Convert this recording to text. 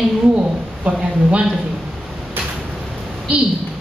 Rule for every one of you. E.